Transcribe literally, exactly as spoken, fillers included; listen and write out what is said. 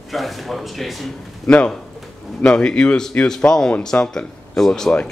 Trying to see what it was chasing? No, no, he, he was he was following something, it looks like.